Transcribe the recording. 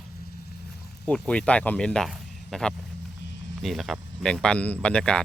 พูดคุยใต้คอมเมนต์ได้นะครับ นี่นะครับ แบ่งปันบรรยากาศ